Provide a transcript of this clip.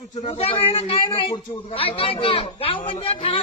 उद्या नाही ना काय नाही. काय काय का गाव म्हणजे.